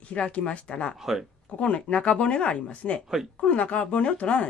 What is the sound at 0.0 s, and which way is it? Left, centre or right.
Speech, left.